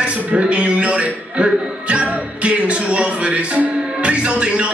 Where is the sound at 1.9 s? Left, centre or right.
Right.